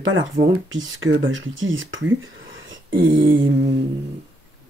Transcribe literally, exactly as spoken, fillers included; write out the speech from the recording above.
Pas la revendre puisque bah, je l'utilise plus. Et